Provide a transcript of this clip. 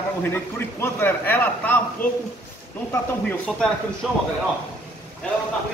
O René, por enquanto, galera, ela tá um pouco, não tá tão ruim. Eu soltei ela aqui no chão, ó, galera, ó. Ela não tá ruim.